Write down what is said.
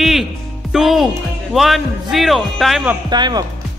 3 2 1 0, time up, time up.